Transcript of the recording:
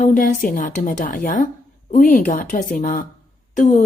ထုံးတမ်းစဉ်လာဓမ္မတာအရာဥယျာဉ်ကထွက်စဉ်မှာသူ့ကို